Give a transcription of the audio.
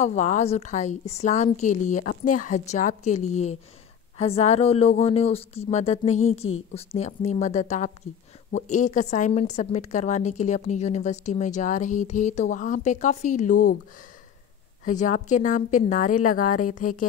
आवाज़ उठाई इस्लाम के लिए, अपने हिजाब के लिए। हज़ारों लोगों ने उसकी मदद नहीं की, उसने अपनी मदद आप की। वो एक असाइनमेंट सबमिट करवाने के लिए अपनी यूनिवर्सिटी में जा रही थी तो वहाँ पे काफ़ी लोग हिजाब के नाम पे नारे लगा रहे थे कि।